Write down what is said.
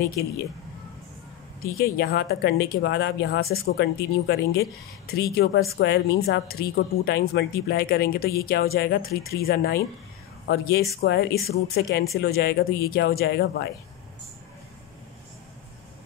के लिए, ठीक है। यहाँ तक करने के बाद आप यहाँ से इसको कंटिन्यू करेंगे। 3 के ऊपर स्क्वायर मीन्स आप 3 को 2 टाइम्स मल्टीप्लाई करेंगे तो ये क्या हो जाएगा, 3 3 ज़ा 9, और ये स्क्वायर इस रूट से कैंसिल हो जाएगा तो ये क्या हो जाएगा, y।